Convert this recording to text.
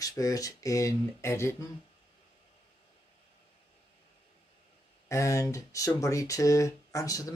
Expert in editing and somebody to answer the